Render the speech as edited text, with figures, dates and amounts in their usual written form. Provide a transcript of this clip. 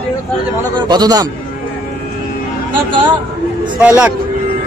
কত দাম? 6 লাখ।